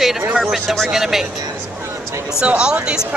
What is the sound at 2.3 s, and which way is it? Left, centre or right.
Speech, centre.